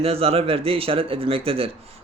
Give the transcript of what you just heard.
Zarar verdiği işaret edilmektedir.